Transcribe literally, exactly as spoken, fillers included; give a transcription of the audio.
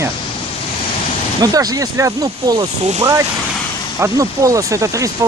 Но даже если одну полосу убрать, одну полосу это три с половиной.